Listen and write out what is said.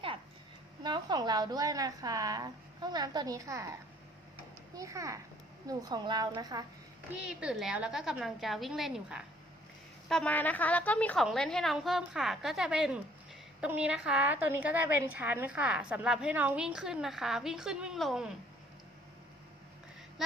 กับ น้องของเราด้วยนะคะ ห้องน้ำตัวนี้ค่ะ นี่ค่ะ หนูของเรานะคะ ที่ตื่นแล้วแล้วก็กำลังจะวิ่งเล่นอยู่ค่ะ ต่อมานะคะ แล้วก็มีของเล่นให้น้องเพิ่มค่ะ ก็จะเป็น ตรงนี้นะคะ ตัวนี้ก็จะเป็นชั้นค่ะสำหรับให้น้องวิ่งขึ้นนะคะ วิ่งขึ้นวิ่งลง